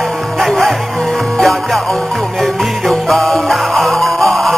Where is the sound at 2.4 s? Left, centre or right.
Centre.